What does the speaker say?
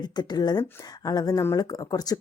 എടുത്തിട്ടുള്ളത്. അളവ് നമ്മൾ കുറച്ച്